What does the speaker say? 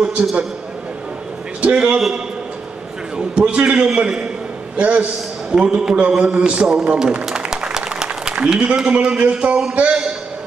వచ్చిందని, స్టే కాదు ప్రొసీడింగ్ అమ్మని. ఎస్, కోర్టుకు కూడా అభినందిస్తూ ఉన్నాం మేము. ఈ విధంగా మనం చేస్తూ ఉంటే.